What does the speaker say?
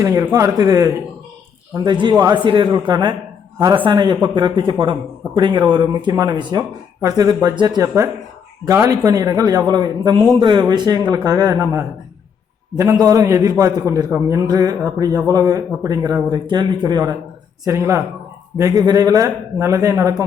இருக்கும். அடுத்தது அந்த ஜிஓ ஆசிரியர்களுக்கான அரசாணை எப்போ பிறப்பிக்கப்படும் அப்படிங்கிற ஒரு முக்கியமான விஷயம். அடுத்தது பட்ஜெட் எப்போ, காலி பணியிடங்கள் எவ்வளவு, இந்த மூன்று விஷயங்களுக்காக நம்ம தினந்தோறும் எதிர்பார்த்து கொண்டிருக்கிறோம். என்று அப்படி எவ்வளவு அப்படிங்கிற ஒரு கேள்விக்குறியோட, சரிங்களா? வெகு விரைவில் நல்லதே நடக்கும்.